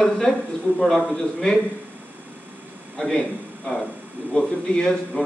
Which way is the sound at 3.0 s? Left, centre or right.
Centre.